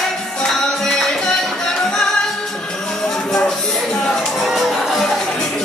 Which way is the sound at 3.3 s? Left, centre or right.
Centre.